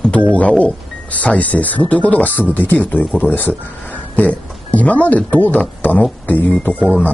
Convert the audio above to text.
動画を再生するということがすぐできるということです。で、今までどうだったのっていうところな